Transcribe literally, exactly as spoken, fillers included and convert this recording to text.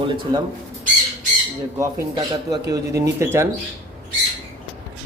বলেছিলাম যে গফিন কাকাতুয়া কেউ যদি নিতে চান।